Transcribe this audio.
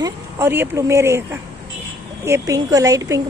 और ये प्लूमेरिया का, ये pink, light pink.